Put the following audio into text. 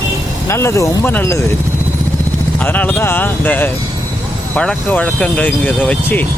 நல்லது, ரொம்ப நல்லது. அதனால தான் இந்த பழக்க வழக்கங்கிறத வச்சு.